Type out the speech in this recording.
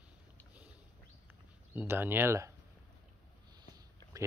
Daniele.